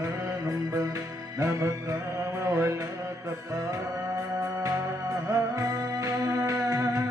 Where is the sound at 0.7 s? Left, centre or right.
Right.